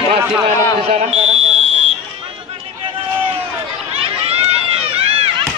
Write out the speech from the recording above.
Masih Nanang di sana.